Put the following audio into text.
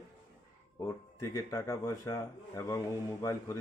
ওর থেকে টাকা পয়সা এবং ও মোবাইল খরিদ।